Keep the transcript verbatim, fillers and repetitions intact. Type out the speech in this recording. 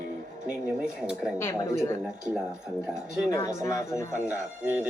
นินยังไม่แข็งแกร่งพอที่จะเป็นนักกีฬาฟันดาบ ที่หนึ่งของสมาคมฟันดาบมี